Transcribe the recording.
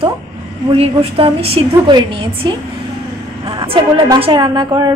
মুরগির গোশত আমি সিদ্ধ করে নিয়েছি। ইচ্ছা করলে বাসায় রান্না করার।